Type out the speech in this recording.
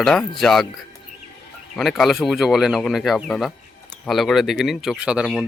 জাগ, মানে কালো সবুজও বলেন অনেকে, আপনারা ভালো করে দেখে নিন, চোখ সাদার মধ্যে।